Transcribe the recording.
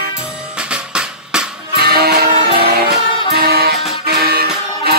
(no speech)